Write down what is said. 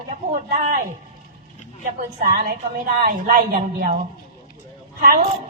จะพูดได้ จะปรึกษาอะไรก็ไม่ได้ ไล่อย่างเดียว ครั้ง